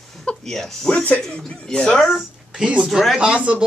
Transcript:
Yes. We'll take, sir. Peace we will drag you.